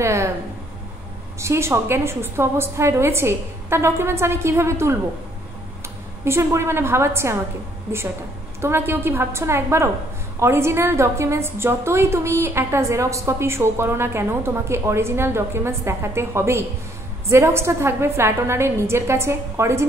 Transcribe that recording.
সে সজ্ঞানে সুস্থ অবস্থায় রয়েছে, তার ডকুমেন্টস আমি কিভাবে তুলব? ভীষণ পরিমাণে ভাবাচ্ছে আমাকে বিষয়টা। তোমরা কেউ কি ভাবছো না একবারও? অরিজিনাল ডকুমেন্টস যতই তুমি একটা xerox copy show করো না কেন, তোমাকে অরিজিনাল ডকুমেন্টস দেখাতে হবেই। জেরক্সটা থাকবে ফ্ল্যাট ওনারের নিজের কাছে, অরিজিনাল।